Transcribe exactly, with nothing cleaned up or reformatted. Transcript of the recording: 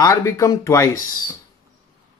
R become twice.